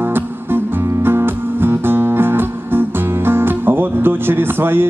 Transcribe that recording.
Вот дочери своей.